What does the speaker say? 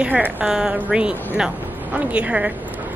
Get her a ring. No, I want to get her.